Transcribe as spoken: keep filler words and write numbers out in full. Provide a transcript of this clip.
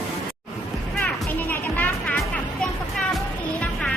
ค่ะ เป็นยังไงกันบ้างคะกับเครื่องซักผ้ารุ่นนี้นะคะ